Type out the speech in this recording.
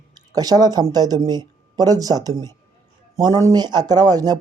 कशाला थांबताय तुम्ही, परत जा तुम्ही. म्हणून मी 11 वाजण्या.